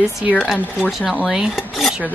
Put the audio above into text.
This year, unfortunately, I'm pretty sure